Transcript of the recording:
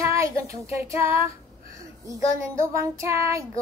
이건 경찰차, 이거는 소방차, 이거.